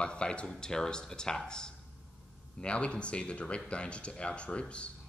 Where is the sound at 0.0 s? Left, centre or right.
Centre.